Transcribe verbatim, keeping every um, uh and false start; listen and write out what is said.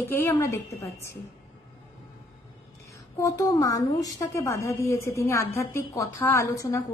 থেকেই আমরা দেখতে পাচ্ছি। কত মানুষ তাকে বাধা দিয়েছে, তিনি আধ্যাত্মিক কথা আলোচনা।